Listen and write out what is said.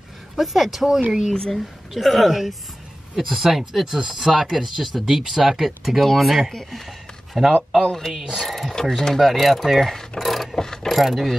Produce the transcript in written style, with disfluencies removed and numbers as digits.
What's that tool you're using, just in case? It's the same. It's a socket. It's just a deep socket to go on there. And all of these, if there's anybody out there trying to do